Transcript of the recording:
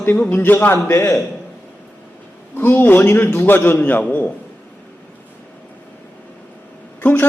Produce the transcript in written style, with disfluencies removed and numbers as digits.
때문에 문제가 안 돼. 그 원인을 누가 줬냐고. 경찰.